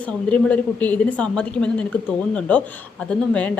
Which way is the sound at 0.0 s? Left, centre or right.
Centre.